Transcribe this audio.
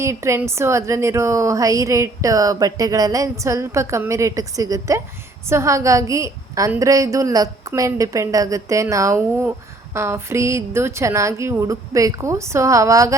Trends ಅದರಲ್ಲಿರೋ high rate ಬಟ್ಟೆಗಳೆಲ್ಲ ಇಲ್ಲಿ ಸ್ವಲ್ಪ ಕಮ್ಮಿ ರೇಟಿಗೆ ಸಿಗುತ್ತೆ. ಸೊ ಹಾಗಾಗಿ ಅಂದರೆ ಇದು ಲಕ್ ಮೇಲೆ ಡಿಪೆಂಡ್ ಆಗುತ್ತೆ. ನಾವು ಫ್ರೀ ಇದ್ದು ಚೆನ್ನಾಗಿ ಹುಡುಕಬೇಕು. ಸೊ ಆವಾಗ.